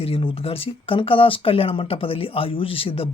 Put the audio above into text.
ಕಚೇರಿಯನ್ನು ಉದ್ಘಾಟಿಸಿ ಕನಕದಾಸ್ ಕಲ್ಯಾಣ ಮಂಟಪದಲ್ಲಿ ಆಯೋಜಿಸಿದ್ದ.